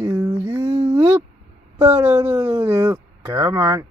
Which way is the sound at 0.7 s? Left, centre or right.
Right.